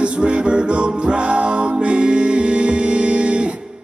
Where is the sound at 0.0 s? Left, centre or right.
Right.